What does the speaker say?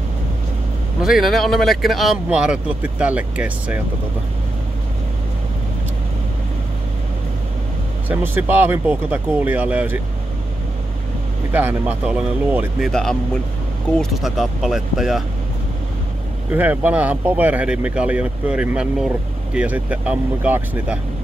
No siinä ne on ne melkein ne ampumaharjoittelut tälle kesään, jotta semmosia pahvinpuhkonta kuulia löysi. Mitähän ne mahtoi olla ne luodit? Niitä ammuin 16 kappaletta ja yhden vanhan powerheadin, mikä oli jäänyt pyörimään nurkkiin, ja sitten ammuin kaksi niitä.